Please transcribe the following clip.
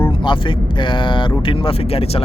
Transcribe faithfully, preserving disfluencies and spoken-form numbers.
মাফিক, রুটিন মাফিক গাড়ি চালায়।